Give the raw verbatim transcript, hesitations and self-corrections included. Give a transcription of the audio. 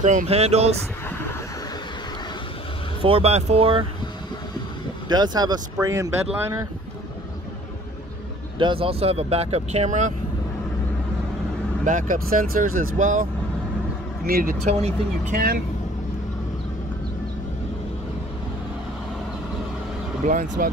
Chrome handles, four by four, does have a spray and bed liner, does also have a backup camera, backup sensors as well. If you needed to tow anything, you can. The blind spot.